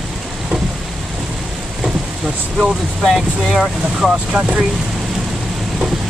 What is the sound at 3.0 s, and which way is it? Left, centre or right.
Speech, centre.